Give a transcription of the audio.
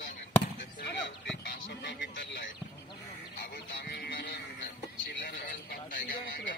500 टोका भितर लाए। अबु तामिंग मारन चिल्लर एल पत्ता।